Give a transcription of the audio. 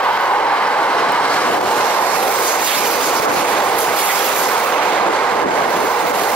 (no speech)